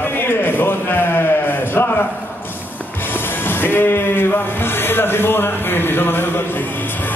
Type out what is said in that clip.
Con Sara che va e la Simona che si sono venuti.